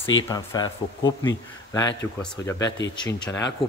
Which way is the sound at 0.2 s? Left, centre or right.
Centre.